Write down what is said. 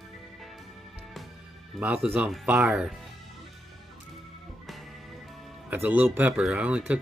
Mouth is on fire. That's a little pepper. I only took